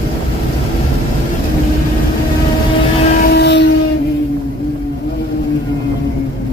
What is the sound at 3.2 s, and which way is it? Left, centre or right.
Train, left.